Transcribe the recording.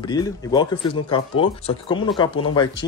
Brilho, igual que eu fiz no capô, só que como no capô não vai